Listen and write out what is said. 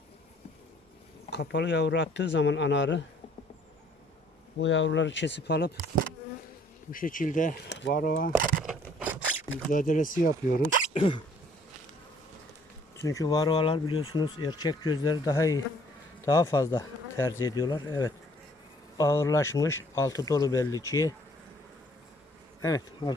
Kapalı yavru attığı zaman ana arı bu yavruları kesip alıp bu şekilde varroa mücadelesi yapıyoruz. Çünkü varroalar biliyorsunuz erkek gözleri daha iyi, daha fazla tercih ediyorlar. Evet. Ağırlaşmış. Altı dolu belli ki. Evet.